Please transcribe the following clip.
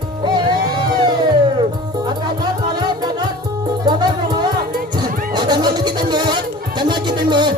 โอ้ อาจารย์น็อตมาแล้วอาจารย์น็อตอาจารย์น็อตลงมาแล้ว อาจารย์น็อตไม่คิดเป็นมือครับอาจารย์น็อตคิดเป็นมือ